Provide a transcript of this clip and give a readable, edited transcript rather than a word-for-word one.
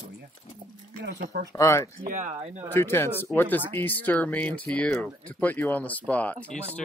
All right. Yeah, I know. Two tenths. What does Easter mean to you? To put you on the spot. Easter.